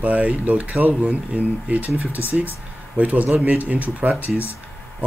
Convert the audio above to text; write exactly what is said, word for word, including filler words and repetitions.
By Lord Kelvin in eighteen fifty-six, but it was not made into practice.